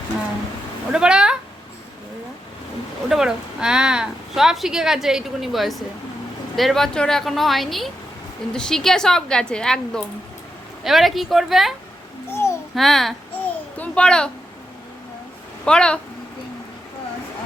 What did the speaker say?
হ্যাঁ, ওটা পড়ো, ওটা পড়ো। হ্যাঁ, সব শিখে গেছে এইটুকুনি বয়সে। 1.5 বছর এখনো হয়নি, কিন্তু শিখে সব গেছে একদম। এবারে কি করবে? হ্যাঁ, তুমি পড়ো, পড়ো।